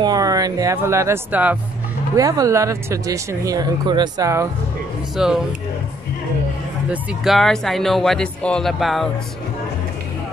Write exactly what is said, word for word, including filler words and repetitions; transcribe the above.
Corn, they have a lot of stuff. We have a lot of tradition here in Curacao. So the cigars, I know what it's all about.